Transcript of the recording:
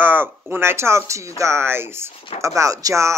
When I talk to you guys about jobs.